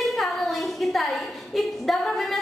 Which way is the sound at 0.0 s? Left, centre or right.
Centre.